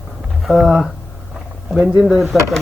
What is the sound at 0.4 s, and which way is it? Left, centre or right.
Speech, centre.